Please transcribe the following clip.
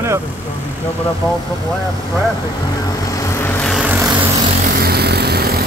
Up. It's going to be coming up on some lap traffic here.